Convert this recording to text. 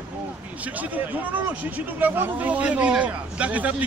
Și dumneavoastră să vă fie bine. Dacă se aplică.